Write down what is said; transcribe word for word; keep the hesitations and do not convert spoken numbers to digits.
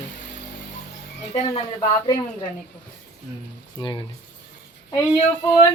ఎంతైనా నా మీద బాగా ప్రేమ ఉందిరా నీకు. నిజంగానే. అయ్యో, ఫోన్.